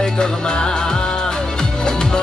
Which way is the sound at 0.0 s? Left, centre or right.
Left.